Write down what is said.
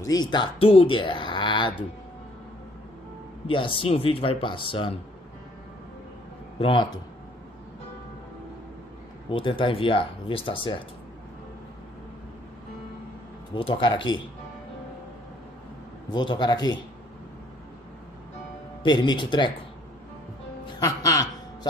E tá tudo errado. E assim o vídeo vai passando. Pronto. Vou tentar enviar, vou ver se tá certo. Vou tocar aqui. Vou tocar aqui. Permite o treco.